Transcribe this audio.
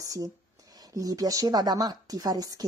Gli piaceva da matti fare scherzi.